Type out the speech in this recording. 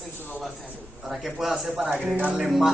Into the left-handed? ¿Para qué puedes hacer para agregarle más?